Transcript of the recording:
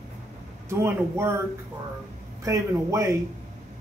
Doing the work or paving the way.